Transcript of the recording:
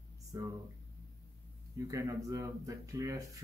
So you can observe the clear